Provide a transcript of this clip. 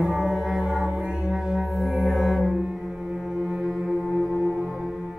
How we feel.